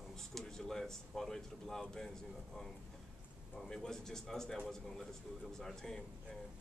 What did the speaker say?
Scooter Gillett's, all the way to the Bilal Benz. You know, it wasn't just us that wasn't going to let us lose; it was our team. And